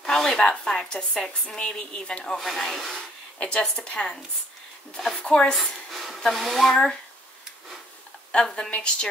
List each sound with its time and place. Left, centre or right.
0.0 s zipper: centre
0.5 s a woman's voice: centre
2.3 s speech: centre
3.3 s a woman's voice: left
5.2 s a woman's voice: left
5.9 s a sound: centre
6.1 s a sound: centre
6.4 s speech: centre
6.7 s a woman's voice: centre
8.3 s a woman's voice: centre